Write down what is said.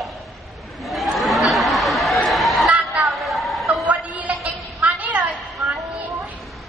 นางดาวเรืองตัวดีเลยเองมานี่เลย มานี่